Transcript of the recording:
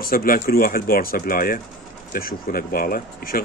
Supply، كل واحد power supply ه تشوفونه قباله يشغل.